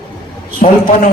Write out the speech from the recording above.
ಸ್ವಲ್ಪನೂ.